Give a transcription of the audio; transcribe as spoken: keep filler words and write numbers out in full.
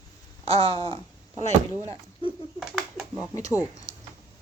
เอ่อเท่าไหร่ไม่รู้นะ บอกไม่ถูก